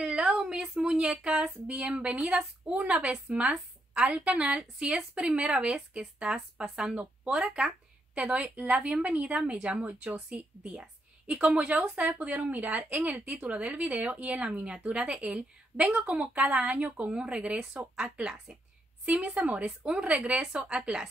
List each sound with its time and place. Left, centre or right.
0.0 s a sound: centre
0.6 s a woman's voice: centre
7.0 s a woman's voice: right
11.4 s a woman's voice: centre
19.0 s a woman's voice: right
19.6 s a woman's voice: centre